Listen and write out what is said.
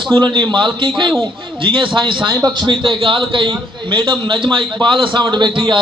اسڪولن جي مالڪي ڪيون، جيئن سائين سائين بخش به هتي ڳالهه ڪئي، ميڊم نجمه اقبال اسان وٽ ويٺي آهي.